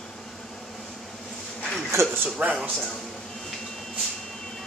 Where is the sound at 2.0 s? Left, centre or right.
Right.